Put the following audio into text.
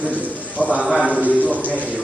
ขึ้นเพราะบางบ้านมันมีร่วมแค่เอว